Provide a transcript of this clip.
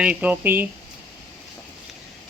ટોપી.